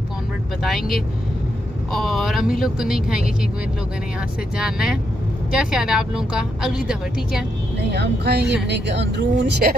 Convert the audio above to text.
Onward बताएंगे। और अमी लोग तो नहीं खाएंगे क्योंकि इन लोगों ने यहाँ से जाना है। क्या ख्याल है आप लोगों का? अगली दफ़ा ठीक है? नहीं, हम खाएंगे अपने अंदरून शहर।